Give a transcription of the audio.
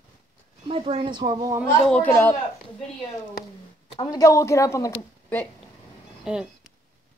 My brain is horrible. I'm gonna go look it up. The video. I'm gonna go look it up on the.